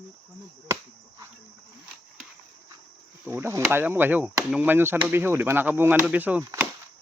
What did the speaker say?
Tuda, kung kaya mo kayo. Inungman yung sa lubiho, di ba nakabungan lubiso.